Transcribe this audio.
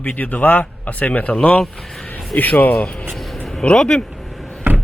BD2, а 7 метанол. І що робимо?